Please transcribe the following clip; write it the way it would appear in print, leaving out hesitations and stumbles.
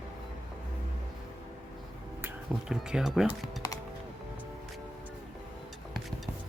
자, 이것도 이렇게 하고요.